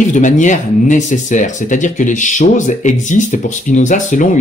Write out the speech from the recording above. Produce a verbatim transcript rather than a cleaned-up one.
De manière nécessaire, c'est-à-dire que les choses existent pour Spinoza selon